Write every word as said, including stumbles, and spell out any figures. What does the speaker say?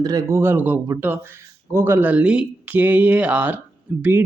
ಅಂದರೆ ಗೂಗಲ್ಗೆ ಹೋಗ್ಬಿಟ್ಟು ಗೂಗಲಲ್ಲಿ K A R B.